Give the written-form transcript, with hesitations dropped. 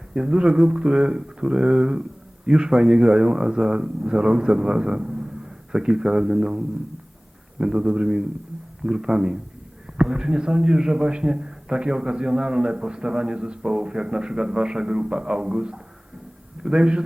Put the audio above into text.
Jest dużo grup, które już fajnie grają, a za rok, za dwa, za kilka lat będą dobrymi grupami. Ale czy nie sądzisz, że właśnie takie okazjonalne powstawanie zespołów, jak na przykład wasza grupa August, Wydaje mi się, że